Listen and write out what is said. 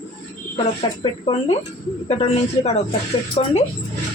ఇక్కడ ఒక కట్ పెట్టుకోండి. ఇక్కడ 2 ఇంచులు కాడ ఒక కట్ పెట్టుకోండి.